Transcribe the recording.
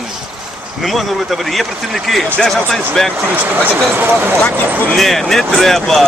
Не можна робити аварії. Є працівники Державтоінспекції. Не треба.